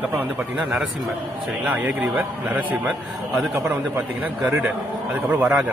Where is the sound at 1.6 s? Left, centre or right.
Right.